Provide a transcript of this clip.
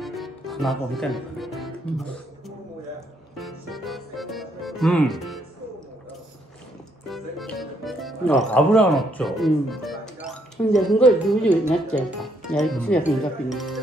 穴子みたいな感じ。うん。あ、油が乗っちゃう。うん。ほんですごいジュージューになっちゃうか。やりつやの時に。